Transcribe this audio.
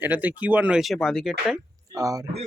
এটাতে Q1 রয়েছে বাঁদিকেরটায়, আর।